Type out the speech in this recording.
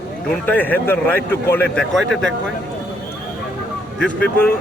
Don't I have the right to call a dacoit a dacoit? These people